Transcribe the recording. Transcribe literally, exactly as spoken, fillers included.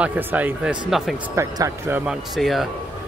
Like I say, there's nothing spectacular amongst the uh,